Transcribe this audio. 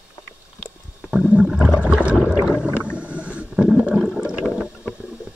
(no speech)